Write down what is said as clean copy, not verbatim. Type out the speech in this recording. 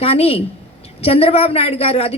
కానీ చంద్రబాబు నాయుడు గారు.